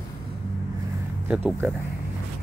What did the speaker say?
¿Qué tú crees?